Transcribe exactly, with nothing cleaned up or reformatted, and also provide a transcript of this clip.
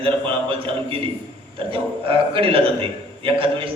जर पळापळ चालू केली तर ते अ, कडेला जाते. एखाद वेळेस.